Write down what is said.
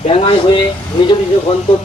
ব্যাঙাই হয়ে নিজ নিজ গন্তব্য।